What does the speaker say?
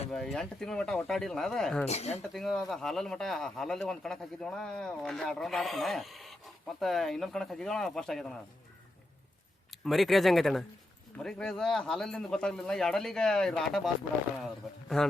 8 ತಿಂಗಳ ಮಟ್ಟ ಒಟ್ಟಾಡಿಲ್ಲ ಅದ. 8 ತಿಂಗಳು ಅದ ಹಾಲಲ್ಲಿ ಮಟ, ಹಾಲಲ್ಲಿ ಒಂದ್ ಕಣಕ್ ಹಾಕಿದ್ವಣ, ಒಂದ್ ಎರಡು ರೌಂಡ್ ಆಡ್ತಾನ. ಮತ್ತೆ ಇನ್ನೊಂದ್ ಕಣಕ್ ಹಾಕಿದ್ವಣ, ಫಸ್ಟ್ ಆಗ್ಯದಣ. ಮರಿ ಕ್ರೇಜ್ ಹೆಂಗೈತೆ ಅಣ್ಣ? ಮರಿ ಕ್ರೇಜ ಹಾಲಲ್ಲಿಂದ ಗೊತ್ತಾಗ್ಲಿಲ್ಲ, ಎಡಲಿಗ ಇದ್ರ ಆಟ ಬಾಸ್ ಬಿಡತ್ತಾನ ಅದ್ರದ್ದು. ಹಾಂ.